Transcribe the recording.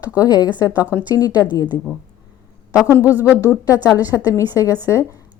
হয়ে গেছে, তখন চিনিটা দিয়ে দিব। তখন বুঝবো দুধটা চালের সাথে মিশে গেছে।